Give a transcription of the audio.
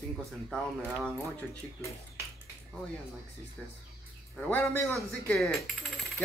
5 centavos me daban 8 chicles. Oh, ya no existe eso. Pero bueno, amigos, así que.